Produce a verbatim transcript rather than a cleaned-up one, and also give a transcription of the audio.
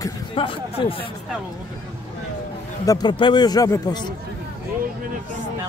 Ah, uf. Da propevaju žabe posle.